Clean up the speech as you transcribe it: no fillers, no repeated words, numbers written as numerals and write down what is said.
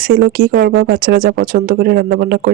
ছিল, কি করবা, বাচ্চারা যা পছন্দ করে রান্না বান্না করে।